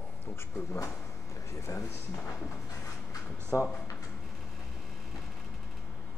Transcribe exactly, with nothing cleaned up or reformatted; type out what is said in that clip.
Donc je peux me vers ici, comme ça.